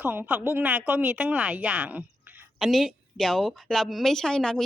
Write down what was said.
ของผักบุ้งนาก็มีตั้งหลายอย่าง อันนี้เดี๋ยวเราไม่ใช่นักวิ